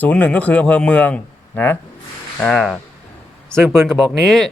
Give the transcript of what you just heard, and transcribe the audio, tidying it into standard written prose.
01 ก็คืออำเภอเมืองนะ ซึ่งปืนกระบอกนี้